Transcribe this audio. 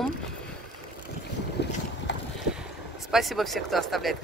Спасибо всем, кто оставляет.